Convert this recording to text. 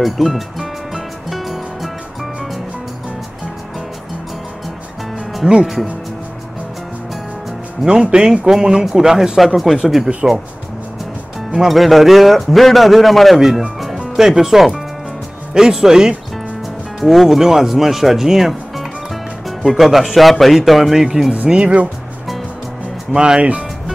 E tudo. Luxo. Não tem como não curar ressaca com isso aqui, pessoal. Uma verdadeira, verdadeira maravilha. Bem, pessoal, é isso aí. O ovo deu umas manchadinhas por causa da chapa aí, tava meio que em desnível. Mas